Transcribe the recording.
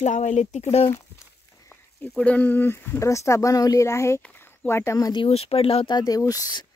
लावायले तिकडं. इकडून रस्ता बनवलेला आहे. वाटामध्ये ऊस पडला होता, ते ऊस.